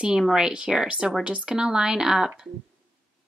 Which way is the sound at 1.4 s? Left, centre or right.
Centre.